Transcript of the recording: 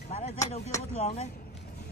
Bạn ơi, dây đầu kia có thừa không đấy?